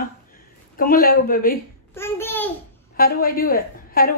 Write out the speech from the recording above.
¿Cómo le hago, baby? How do I do it? How do